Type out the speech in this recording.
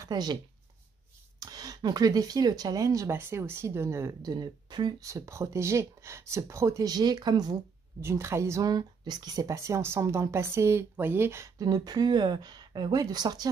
Partager. Donc le défi, le challenge, bah, c'est aussi de ne plus se protéger. Se protéger comme vous, d'une trahison, de ce qui s'est passé ensemble dans le passé, voyez, de ne plus, ouais, de sortir.